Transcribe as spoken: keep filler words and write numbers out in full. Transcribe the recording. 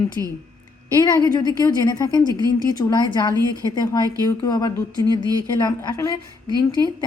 টি। এর আগে যদি কেউ জেনে থাকেন যে গ্রিন টি চুলায় জ্বালিয়ে খেতে হয়, কেউ কেউ আবার দুধ চিনি দিয়ে খেলাম, আসলে গ্রিন টি।